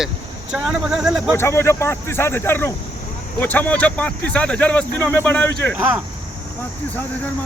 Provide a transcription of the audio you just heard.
ચણાનો બજાર છે લગભગ ઓછામાં ઓછા 5થી 7 હજારનો, ઓછામાં ઓછા 5થી 7 હજાર વસ્તીનો અમે બનાવ્યું છે. હા. 5થી 7 હજાર.